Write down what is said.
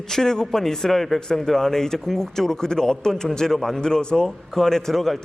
출애굽한 이스라엘 백성들 안에 이제 궁극적으로 그들을 어떤 존재로 만들어서 그 안에 들어갈.